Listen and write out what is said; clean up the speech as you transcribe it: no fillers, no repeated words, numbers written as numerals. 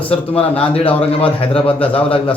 Sir, तुम्हाला नांदेड, औरंगाबाद, हैदराबादला जावं लागलं.